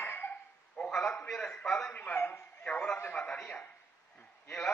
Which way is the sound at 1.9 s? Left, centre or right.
Left.